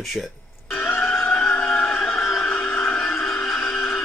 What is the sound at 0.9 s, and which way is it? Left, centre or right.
Music, left.